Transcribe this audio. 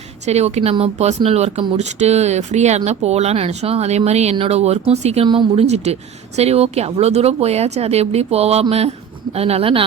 சரி ஓகே, நம்ம பர்சனல் ஒர்க்கை முடிச்சுட்டு ஃப்ரீயாக இருந்தால் போகலான்னு நினச்சோம். அதே மாதிரி என்னோடய ஒர்க்கும் சீக்கிரமாக முடிஞ்சிட்டு, சரி ஓகே அவ்வளோ தூரம் போயாச்சு, அது எப்படி போகாமல், அதனால் நான்.